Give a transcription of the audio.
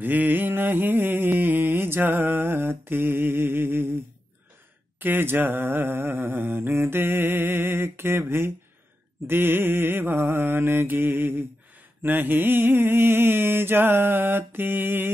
भी नहीं जाती, के जान दे के भी दीवानगी नहीं जाती।